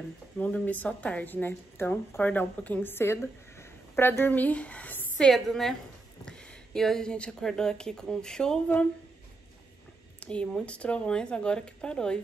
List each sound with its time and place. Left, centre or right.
0.4 s a woman's voice: centre
10.2 s speech: centre